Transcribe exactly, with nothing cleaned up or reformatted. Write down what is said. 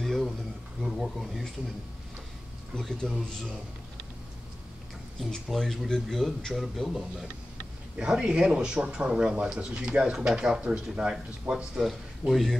And then go to work on Houston and look at those, uh, those plays we did good and try to build on that. Yeah, how do you handle a short turnaround like this? Because you guys go back out Thursday night. Just what's the Well, you.